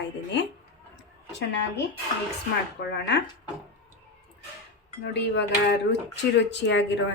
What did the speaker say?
ಇದ್ದೀನಿ. ಚೆನ್ನಾಗಿ ಮಿಕ್ಸ್ ಮಾಡ್ಕೊಳ್ಳೋಣ. ನೋಡಿ, ಇವಾಗ ರುಚಿ ರುಚಿಯಾಗಿರೋ.